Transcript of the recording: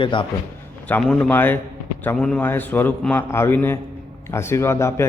આપ્યો. ચામુંડમાએ સ્વરૂપમાં આવીને આશીર્વાદ આપ્યા.